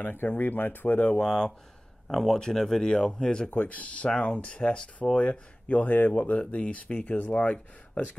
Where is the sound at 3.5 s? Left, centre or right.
Left.